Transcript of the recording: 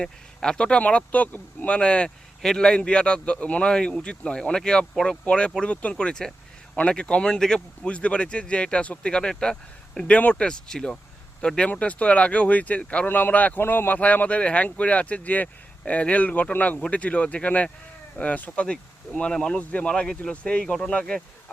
এতটা মারাত্মক মানে হেডলাইন দেওয়াটা মনে হয় উচিত নয়। অনেকে পরে পরিবর্তন করেছে, অনেকে কমেন্ট দেখে বুঝতে পেরেছে যে এটা সত্যিকারের একটা ডেমো টেস্ট ছিল। তো ডেমো টেস্ট তো এর আগেও হয়েছে, কারণ আমরা এখনও মাথায় আমাদের হ্যাং করে আছে যে রেল ঘটনা ঘটেছিল যেখানে শতাধিক মানে মানুষ যে মারা গেছিলো, সেই ঘটনাকে।